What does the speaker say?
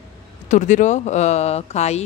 ತುರಿದಿರೋ ಕಾಯಿ.